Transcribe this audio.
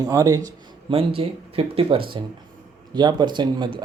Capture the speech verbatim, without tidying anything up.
Orange म्हणजे fifty percent या पर्सेंटमध्ये.